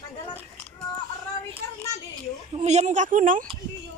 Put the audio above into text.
Ya munggah gunung.